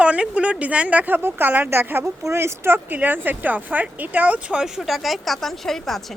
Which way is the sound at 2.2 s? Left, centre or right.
Right.